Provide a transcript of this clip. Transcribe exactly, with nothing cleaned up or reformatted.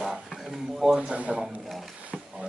큰 호언장담합니다. 어,